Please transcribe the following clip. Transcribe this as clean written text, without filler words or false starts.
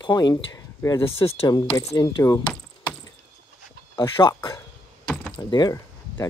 Point where the system gets into a shock. Right there, that.